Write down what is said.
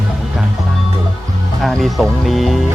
ของการสร้างโบสถ์อานิสงส์นี้